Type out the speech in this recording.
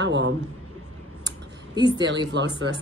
Now on, these daily vlogs for the rest